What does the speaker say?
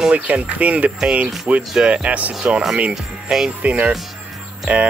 Can thin the paint with the acetone, I mean paint thinner.